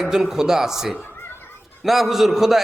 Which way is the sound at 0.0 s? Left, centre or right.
Centre.